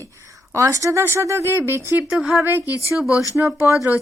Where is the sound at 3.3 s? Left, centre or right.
Right.